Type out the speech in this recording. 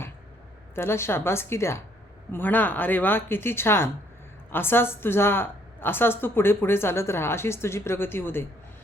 त्याला शाबासकी द्या. म्हणा, "अरे वा, किती छान! असाच तू पुढे पुढे चालत राहा, अशीच तुझी प्रगती होऊ दे."